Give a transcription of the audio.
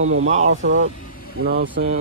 On my offer up, you know what I'm saying?